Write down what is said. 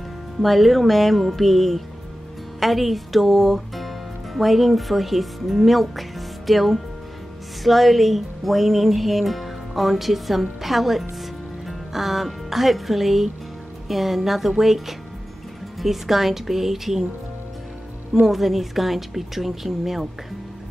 My little man will be at his door waiting for his milk still, slowly weaning him onto some pellets. Hopefully in another week he's going to be eating more than he's going to be drinking milk.